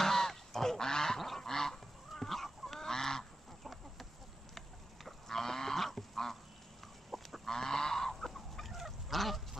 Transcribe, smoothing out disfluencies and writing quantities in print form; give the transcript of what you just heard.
(no speech)